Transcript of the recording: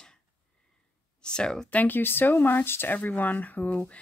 So thank you so much to everyone who